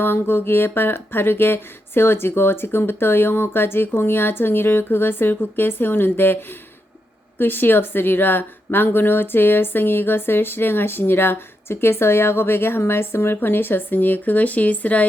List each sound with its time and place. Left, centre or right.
0.0 s speech: left